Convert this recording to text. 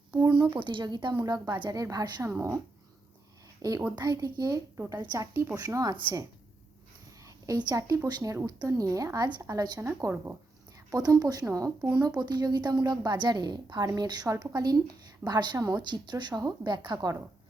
পূর্ণ প্রতিযোগিতামূলক বাজারের ভারসাম্য, এই অধ্যায় থেকে টোটাল চারটি প্রশ্ন আছে। এই চারটি প্রশ্নের উত্তর নিয়ে আজ আলোচনা করব। প্রথম প্রশ্ন, পূর্ণ প্রতিযোগিতামূলক বাজারে ফার্মের স্বল্পকালীন ভারসাম্য চিত্রসহ ব্যাখ্যা করো।